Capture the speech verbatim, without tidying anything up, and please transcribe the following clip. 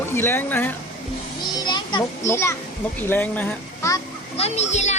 อีแรงนะฮะ มีแรงกับ นกนก ยีราฟ นกอีแรงนะฮะ ครับแล้วมียีรา